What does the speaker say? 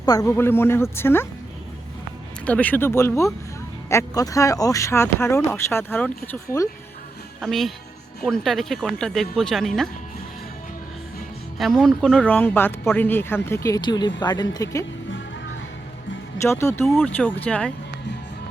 পারবো বলে মনে হচ্ছে না। তবে শুধু বলবো এক কথায় অসাধারণ অসাধারণ কিছু ফুল। আমি কোনটা রেখে কোনটা দেখবো জানি না। এমন কোনো রং বাদ পড়েনি এখান থেকে, এই টিউলিপ গার্ডেন থেকে। যত দূর চোখ যায়।